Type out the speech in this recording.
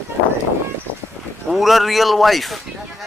पूरा real wife.